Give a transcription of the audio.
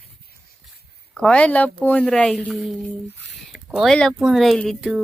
खंय लपून रायली, खंय लपून रायली तू?